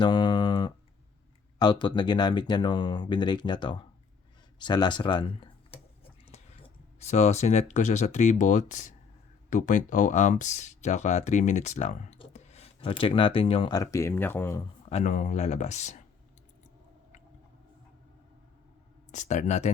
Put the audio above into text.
Nung output na ginamit niya nung binrake niya to sa last run. So, sinet ko siya sa 3 volts, 2.0 amps, tsaka 3 minutes lang. So, check natin yung RPM niya kung anong lalabas. Start natin.